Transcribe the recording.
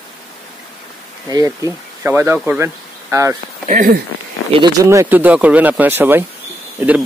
এই আর কি, সবাই দোয়া করবেন। আর এদের জন্য একটু দোয়া করবেন আপনারা সবাই। এদের।